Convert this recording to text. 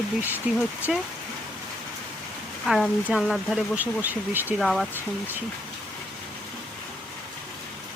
বৃষ্টি হচ্ছে আর আমি জানলার ধারে বসে বসে বৃষ্টির আওয়াজ শুনছি।